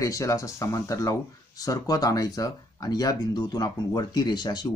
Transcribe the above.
रेषेला असं समांतर लावून सरकवत आणायचं आणि या बिंदूतून आपण वरती रेषा अशी.